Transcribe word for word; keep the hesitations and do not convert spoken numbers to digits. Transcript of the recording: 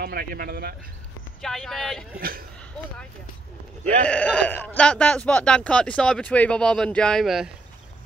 Nominate your man of the match. Jamie. Yeah. That, that's what Dan can't decide between my mum and Jamie.